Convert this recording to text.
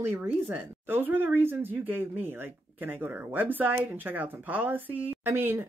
Reason. Those were the reasons you gave me. Like, can I go to her website and check out some policy? I mean,